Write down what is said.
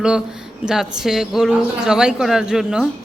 যাচ্ছে গরু জবাই করার জন্য।